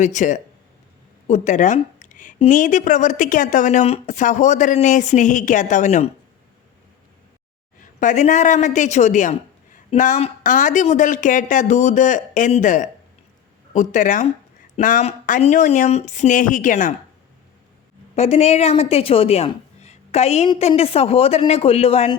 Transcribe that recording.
കുറിച്ച്. ഉത്തരം: നീതി പ്രവർത്തിക്കാത്തവനും സഹോദരനെ സ്നേഹിക്കാത്തവനും. 16-ാമത്തെ ചോദ്യം: നാം ആദ്യം മുതൽ കേട്ട ദൂത് എന്ത്? ഉത്തരം: നാം അന്യോന്യം സ്നേഹിക്കണം. 17-ാമത്തെ ചോദ്യം: കയീൻ തന്റെ സഹോദരനെ കൊല്ലുവാൻ